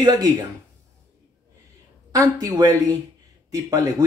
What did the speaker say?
Gigan, gigan. An tiweli tipalewia.